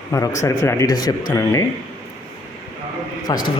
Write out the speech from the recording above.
మరొకసారి flat details చెప్తానండి. First.